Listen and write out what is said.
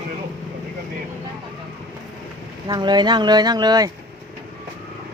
นั่งเลยนั่งเลยนั่งเลย